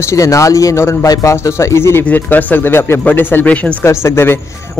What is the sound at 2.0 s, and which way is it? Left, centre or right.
Speech, left.